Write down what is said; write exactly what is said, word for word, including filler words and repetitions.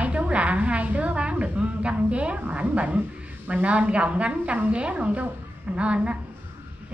Chú là hai đứa bán được trăm vé mà ảnh bệnh, mình nên gồng gánh trăm vé luôn chú, mình nên đó.